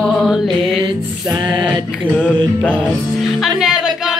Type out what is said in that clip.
Solid sad goodbyes. I'm never gonna.